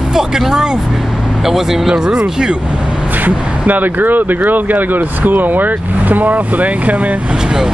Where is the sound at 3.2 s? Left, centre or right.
Right.